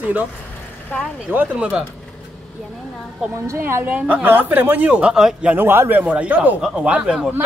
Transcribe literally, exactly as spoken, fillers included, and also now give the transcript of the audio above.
Ni do. Bale. Yo tele ba. Ya ne na ko monjo ya lo ni. Ah, fere mo nyi o. Ah ah, ya no wa lo e mo ra yi ka. Ah ah, wa lo e mo.